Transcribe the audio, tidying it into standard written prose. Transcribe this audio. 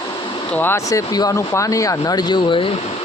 તો આ છે પીવાનું પાણી, આ નળ જેવું હોય.